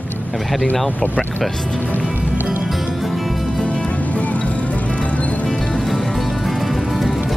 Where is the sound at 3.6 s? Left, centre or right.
Left.